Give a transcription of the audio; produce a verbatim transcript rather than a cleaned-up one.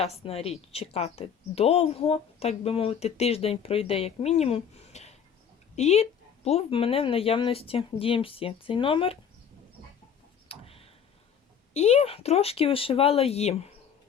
Ясна річ, чекати довго, так би мовити, тиждень пройде як мінімум. І був в мене в наявності D M C цей номер. І трошки вишивала їм.